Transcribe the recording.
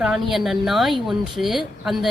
பிராணியான நாய் ஒன்று அந்த